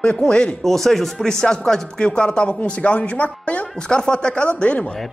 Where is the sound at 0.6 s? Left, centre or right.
Centre; by 3.6 s left.